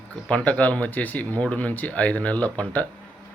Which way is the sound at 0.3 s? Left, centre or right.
Left.